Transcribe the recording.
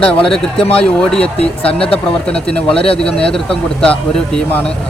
വളരെ കൃത്യമായി ഓടിയെത്തി സന്നദ്ധ പ്രവർത്തനത്തിന് വളരെയധികം നേതൃത്വം കൊടുത്ത ഒരു ടീമാണ്.